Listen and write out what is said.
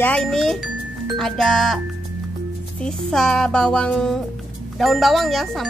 Ya, ini ada sisa bawang, daun bawang ya, sama.